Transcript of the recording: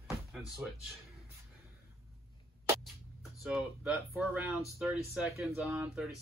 And switch. So that 4 rounds, 30 seconds on, 30